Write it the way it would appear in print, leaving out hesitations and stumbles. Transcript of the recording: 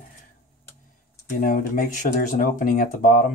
You know, to make sure there's an opening at the bottom.